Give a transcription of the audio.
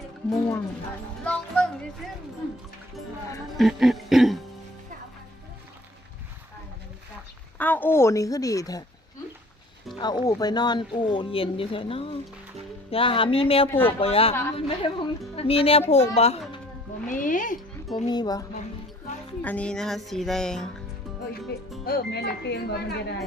ม่วง ลองเบิ่งซื่อ เอาอู่นี่คือดีแท้ เอาอู่ไปนอนอู่เย็นอยู่แท้เนาะ ย่าหามีแมวผูกบ่ย่า มีแนวผูกบ่ บ่มี บ่มีบ่ อันนี้นะคะ สีแดง เออ แม่เลยเพียงบ่มันจะได้